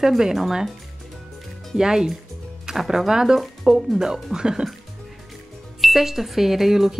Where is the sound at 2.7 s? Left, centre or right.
Centre.